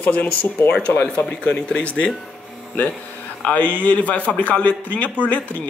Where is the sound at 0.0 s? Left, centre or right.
Left.